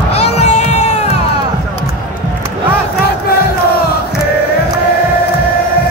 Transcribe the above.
אחת ולא אחרת.